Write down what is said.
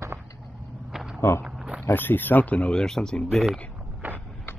Oh, I see something over there, something big.